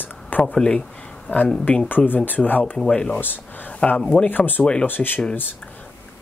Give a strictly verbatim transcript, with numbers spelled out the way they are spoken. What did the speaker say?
Properly and being proven to help in weight loss. Um, when it comes to weight loss issues,